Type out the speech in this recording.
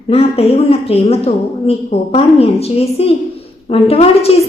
నాపై ఉన్న ప్రేమతో నీ కోపాన్ని అణిచివేసి వంటవాడు చేసిన.